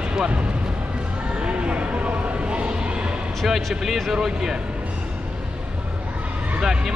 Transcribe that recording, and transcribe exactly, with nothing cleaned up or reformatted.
Корпус. Четче, ближе руки. Туда, к нему.